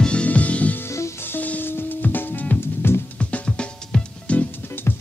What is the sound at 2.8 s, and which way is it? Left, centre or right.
Music, left.